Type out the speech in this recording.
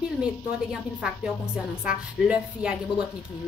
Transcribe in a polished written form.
Anpil metòd e gen anpil faktè konsènan sa, lè fi a gen bòbòt li ki.